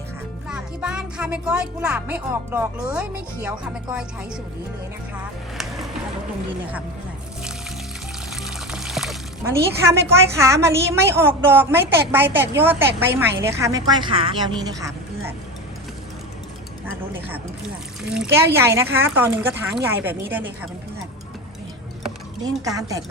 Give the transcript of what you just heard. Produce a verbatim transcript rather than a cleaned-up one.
ค่ะกุหลาบที่บ้านค่ะแม่ก้อยกุหลาบไม่ออกดอกเลย ไม่เขียวค่ะแม่ก้อยใช้สูตรนี้เลยนะคะ ลดลงดินเลยค่ะเพื่อนๆ มะลิค่ะแม่ก้อยขามะลิไม่ออกดอกไม่แตกใบแตกยอดแตกใบใหม่เลยค่ะแม่ก้อยขาแก้วนี้เลยค่ะเพื่อนๆราดรถเลยค่ะเพื่อนๆหนึ่งแก้วใหญ่นะคะต่อหนึ่งกระถางใหญ่แบบนี้ได้เลยค่ะเพื่อนๆเร่งการแตก